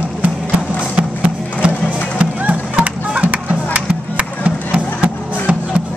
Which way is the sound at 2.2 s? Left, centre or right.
Right.